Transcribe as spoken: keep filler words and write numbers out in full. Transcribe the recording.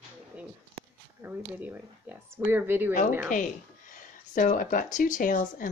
Are we videoing? Yes, we are videoing now. Okay, so I've got two tails and